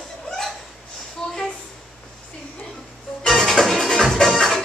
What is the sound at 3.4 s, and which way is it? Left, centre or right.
Music, centre.